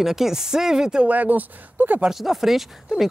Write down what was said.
Aqui, Save the Wagons, do que a parte da frente, também.